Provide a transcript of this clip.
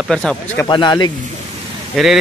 Sa Kapanalig.